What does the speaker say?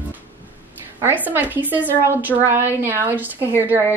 All right, so my pieces are all dry now. I just took a hair dryer